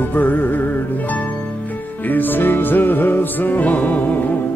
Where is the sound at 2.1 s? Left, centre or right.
Left.